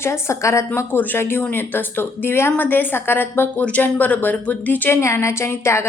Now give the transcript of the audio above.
सकारात्मक ऊर्जा घेऊन येत असतो. दिव्यामध्ये सकारात्मक ऊर्जांबरोबर बुद्धीचे, ज्ञानाचे आणि त्यागाचे.